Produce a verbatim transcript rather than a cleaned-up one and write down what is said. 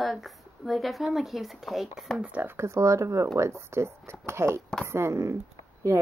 Like, I found like heaps of cakes and stuff, because a lot of it was just cakes and, you know,